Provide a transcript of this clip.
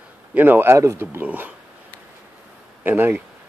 You know, out of the blue. And I